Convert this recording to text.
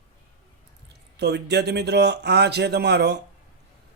તો વિદ્યાર્થી મિત્રો, આ છે તમારો.